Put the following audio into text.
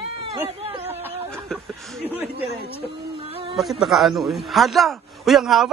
Bakit nakaano eh? Hala! Uy, ang haba!